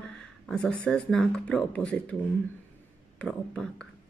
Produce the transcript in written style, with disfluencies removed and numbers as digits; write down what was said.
A zase znak pro opozitum, pro opak.